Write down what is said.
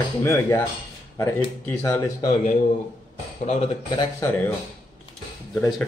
में हो गया। अरे एक ही साल इसका हो गया, यो थोड़ा बहुत क्रैक सा हो रहा है यो, जरा इसका।